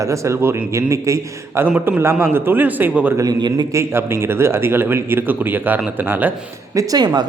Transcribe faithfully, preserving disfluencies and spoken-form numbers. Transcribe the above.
செல்வோரின் எண்ணிக்கை, அது மட்டும் இல்லாமல் அங்கு தொழில் செய்பவர்களின் எண்ணிக்கை அப்படிங்கிறது அதிக அளவில் இருக்கக்கூடிய காரணத்தினால நிச்சயமாக.